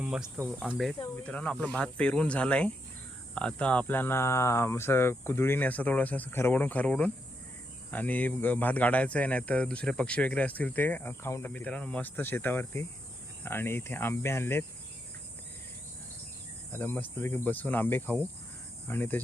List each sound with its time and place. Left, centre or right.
0.0 s speech: centre
0.9 s speech: centre
1.2 s speech: centre
16.7 s speech: centre